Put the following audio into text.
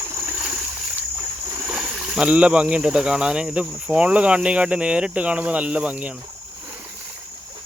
നല്ല ഭംഗിയുണ്ട് കേട്ടോ കാണാൻ. ഇത് ഫോണിൽ കാണുന്നതിനെക്കാട്ടി നേരിട്ട് കാണുമ്പോൾ നല്ല ഭംഗിയാണ്.